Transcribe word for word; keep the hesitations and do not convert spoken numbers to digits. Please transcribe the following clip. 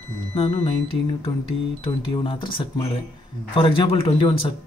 ನಾನು nineteen twenty twenty one ಆ ಥರ ಸೆಟ್ ಮಾಡಿದೆ. For example twenty one set.